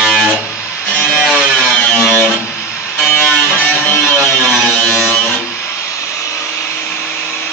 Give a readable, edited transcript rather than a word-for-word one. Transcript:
(no speech)